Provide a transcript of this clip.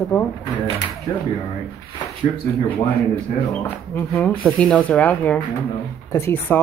Yeah, they'll be all right. Drip's in here whining his head off. Mm-hmm, because he knows they're out here. I know. Because he saw.